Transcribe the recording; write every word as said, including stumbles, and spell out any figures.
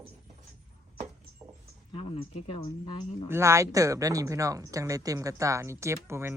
เอาหน่ะเกี่ยวๆได้ให้หน่อย หลายเติบแล้วนี่พี่น้องจังได้เต็มกระตานี่เก็บบ่แม่น